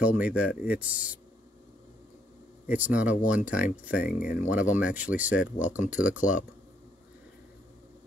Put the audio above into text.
Told me that it's not a one-time thing, and one of them actually said, "Welcome to the club."